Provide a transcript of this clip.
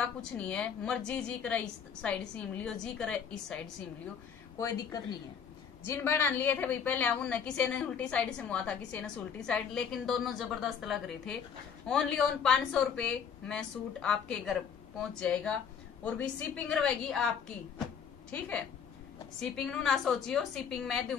कुछ नहीं है, मर्जी जी करे इस साइड सीम लियो, जी करे इस साइड सीम लियो, कोई दिक्कत नहीं है। जिन बहना ने लिए थे भाई पहले, उनने किसी ने उल्टी साइड सिमवा था, किसी ने सुलटी साइड, लेकिन दोनों जबरदस्त लग रहे थे। ओनली ऑन 500 रुपये में सूट आपके घर पहुंच जाएगा और भी शिपिंग रहेगी आपकी, ठीक है। शिपिंग नू ना सोचियो, शिपिंग मैं दूंगी।